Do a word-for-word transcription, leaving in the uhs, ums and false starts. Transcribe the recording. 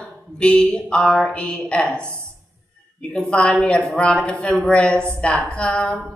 B R E S. You can find me at veronica Fimbres dot com.